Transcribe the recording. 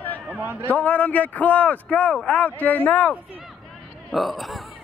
Don't let him get close. Go. Out, Jaden, out. Oh.